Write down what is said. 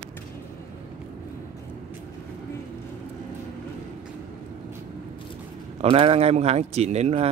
Hôm nay là ngày mùng 2 tháng 9 đến.